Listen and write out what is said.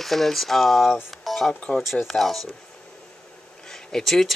Infinite of Pop Culture 1000. A